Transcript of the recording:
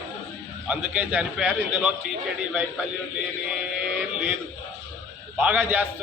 అందుకే చనిపోయారు. ఇందులో టీటీడీ వైఫల్యం లేనే లేదు, బాగా చేస్తున్నారు.